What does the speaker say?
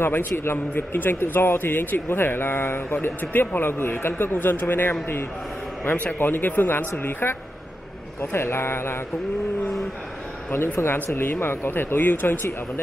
Hợp anh chị làm việc kinh doanh tự do thì anh chị có thể là gọi điện trực tiếp hoặc là gửi căn cước công dân cho bên em, thì em sẽ có những cái phương án xử lý khác, có thể là cũng có những phương án xử lý mà có thể tối ưu cho anh chị ở vấn đề.